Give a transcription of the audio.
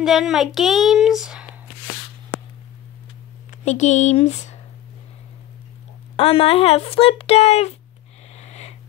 And then my games. I have Flip Dive.